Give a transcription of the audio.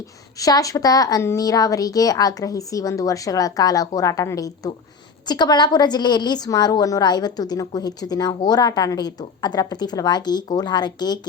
ಶಾಶ್ವತ ನೀರಾವರಿಗೆ ಆಗ್ರಹಿಸಿ ಒಂದು ವರ್ಷಗಳ ಕಾಲ ಹೋರಾಟ ನಡೆಯಿತು. ಚಿಕ್ಕಬಳ್ಳಾಪುರ ಜಿಲ್ಲೆಯಲ್ಲಿ ಸುಮಾರು 150 ದಿನಕ್ಕೂ ಹೆಚ್ಚು ದಿನ ಹೋರಾಟ ನಡೆಯಿತು. ಅದರ ಪ್ರತಿಫಲವಾಗಿ ಕೋಲಾರಕ್ಕೆ.